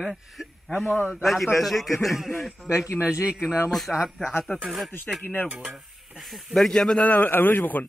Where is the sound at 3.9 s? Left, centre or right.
Centre.